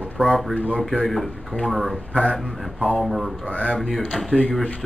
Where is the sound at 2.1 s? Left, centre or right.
Left.